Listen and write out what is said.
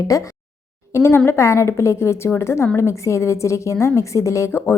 ഇനി നമ്മൾ പാൻ അടുപ്പിലേക്ക് വെച്ച് കൊടുത്ത് നമ്മൾ മിക്സ് ചെയ്ത് വെച്ചിരിക്കുന്ന മിക്സ് ഇതിലേക്ക്.